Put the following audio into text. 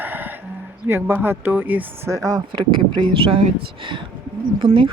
Як багато із Африки приїжджають, в них.